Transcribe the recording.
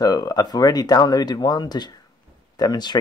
So I've already downloaded one to demonstrate.